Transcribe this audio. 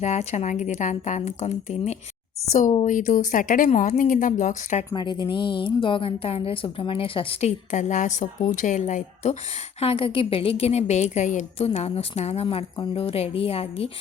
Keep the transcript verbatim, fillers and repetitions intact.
ಚೆನ್ನಾಗಿದ್ದೀರಾ ಅಂತ ಅಂದ್ಕೊತೀನಿ. ಸೊ ಇದು ಸ್ಯಾಟರ್ಡೆ ಮಾರ್ನಿಂಗಿಂದ ಬ್ಲಾಗ್ ಸ್ಟಾರ್ಟ್ ಮಾಡಿದ್ದೀನಿ. ಏನು ಬ್ಲಾಗ್ ಅಂತ ಅಂದರೆ, ಸುಬ್ರಹ್ಮಣ್ಯ ಷಷ್ಠಿ ಇತ್ತಲ್ಲ, ಸೊ ಪೂಜೆ ಎಲ್ಲ ಇತ್ತು. ಹಾಗಾಗಿ ಬೆಳಿಗ್ಗೆನೇ ಬೇಗ ಎದ್ದು ನಾನು ಸ್ನಾನ ಮಾಡಿಕೊಂಡು ರೆಡಿಯಾಗಿ.